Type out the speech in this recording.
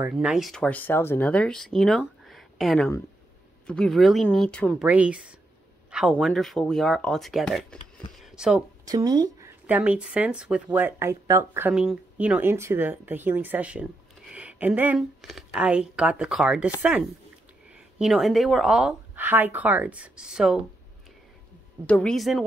Nice to ourselves and others, you know? And we really need to embrace how wonderful we are all together. So to me, that made sense with what I felt coming, you know, into the healing session. And then I got the card, the Sun, you know, and they were all high cards. So the reason